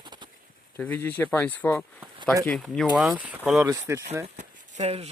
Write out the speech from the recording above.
Czy widzicie Państwo taki niuans kolorystyczny? Te.